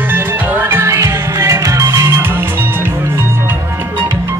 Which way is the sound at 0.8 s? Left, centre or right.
Right.